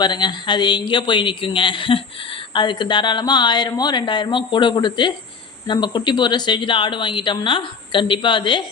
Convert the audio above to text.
பாருங்கள், அது எங்கேயோ போய் நிற்குங்க. அதுக்கு தாராளமாக 1000மோ 2000மோ கூட கொடுத்து நம்ம குட்டி போடுற ஸ்டேஜில் ஆடு வாங்கிட்டோம்னா கண்டிப்பாக அது.